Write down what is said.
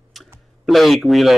Blake Wheeler.